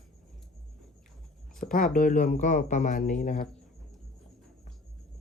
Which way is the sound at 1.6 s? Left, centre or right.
Left.